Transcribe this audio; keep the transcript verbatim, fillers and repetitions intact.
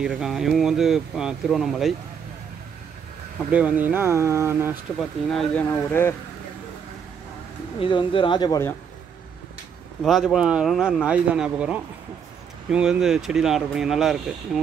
இருக்காங்க. இவங்க வந்து திருவண்ணாமலை. அப்படியே வந்தீங்கன்னா நெக்ஸ்ட்டு பார்த்தீங்கன்னா இது என்ன ஒரு இது வந்து ராஜபாளையம். ராஜபாளையம்னா நாய் தான் ஞாபகம் வரும். இவங்க வந்து செடியெலாம் ஆர்டர் பண்ணி நல்லா இருக்குது. இவங்க.